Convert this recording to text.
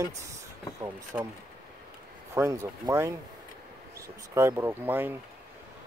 From some friends of mine, subscriber of mine.